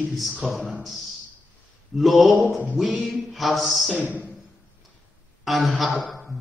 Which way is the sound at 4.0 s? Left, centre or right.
Right.